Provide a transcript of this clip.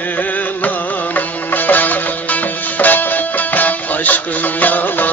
Yılanmış. Aşkın yalan.